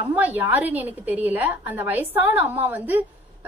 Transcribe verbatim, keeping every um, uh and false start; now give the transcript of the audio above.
அம்மா யாருன்னு எனக்கு தெரியல. அந்த வயசான அம்மா வந்து.